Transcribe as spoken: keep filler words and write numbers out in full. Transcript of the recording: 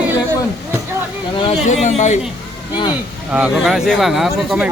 Pun. Kalau nasib memang baik. Ha. Ah, kau nasib bang, apa komen?